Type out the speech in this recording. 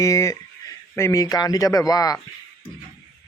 ไม่มีการที่จะแบบว่า